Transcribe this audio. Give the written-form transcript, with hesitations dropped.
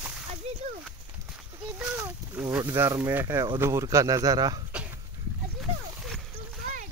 और इधर में है उधमपुर का नज़ारा।